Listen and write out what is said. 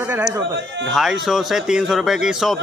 250 से 300 रुपये की 100।